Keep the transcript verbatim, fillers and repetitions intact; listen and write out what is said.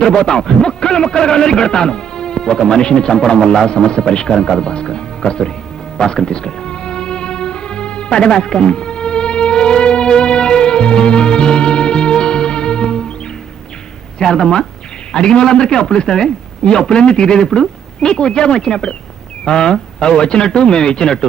నిద్రపోతాం, ముక్కలు ముక్కలుగా నరికి పెడతాను. ఒక మనిషిని చంపడం వల్ల సమస్య పరిష్కారం కాదు భాస్కర్. కస్తూరి, భాస్కర్ తీసుకెళ్ళు. పద భాస్కర్. శారదమ్మా, అడిగిన వాళ్ళందరికీ అప్పులు ఇస్తావే, ఈ అప్పులన్నీ తీరేది ఎప్పుడు? నీకు ఉద్యోగం వచ్చినప్పుడు. అవి వచ్చినట్టు మేము ఇచ్చినట్టు.